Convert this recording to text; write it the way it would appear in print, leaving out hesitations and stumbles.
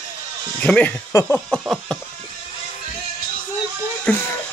Come here.